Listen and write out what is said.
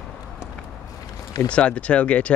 Inside the tailgate